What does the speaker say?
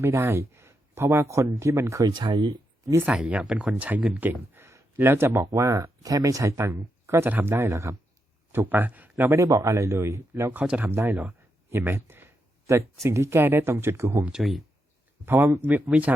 ไม่ได้ เพราะว่าคนที่มันเคยใช้นิสัยอ่ะเป็นคนใช้เงินเก่ง แล้วจะบอกว่าแค่ไม่ใช้ตังค์ก็จะทำได้เหรอครับ ถูกปะเราไม่ได้บอกอะไรเลย แล้วเขาจะทำได้เหรอ เห็นไหม แต่สิ่งที่แก้ได้ตรงจุดคือฮวงจุ้ย เพราะว่าวิชา